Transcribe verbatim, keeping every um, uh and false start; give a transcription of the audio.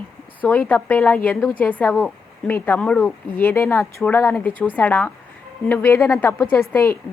సోయి తప్పేలా ఎందుకు చేశావు? మీ తమ్ముడు ఏదైనా చూడరానిది చూశాడా? నువ్వేదైనా తప్పు చేస్తే.